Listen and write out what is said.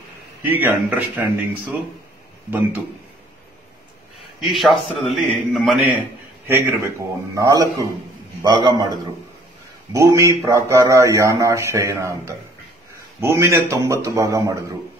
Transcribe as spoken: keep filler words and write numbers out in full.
ಹೀಗೆ ಅಂಡರ್ಸ್ಟ್ಯಾಂಡಿಂಗ್ಸು ಬಂತು. ಈ ಶಾಸ್ತ್ರದಲ್ಲಿ ಮನೆ ಹೇಗಿರಬೇಕು, ನಾಲ್ಕು ಭಾಗ ಮಾಡಿದ್ರು. ಭೂಮಿ, ಪ್ರಾಕಾರ, ಯಾನ, ಶಯನ ಅಂತ. ಭೂಮಿನೇ ತೊಂಬತ್ತು ಭಾಗ ಮಾಡಿದ್ರು.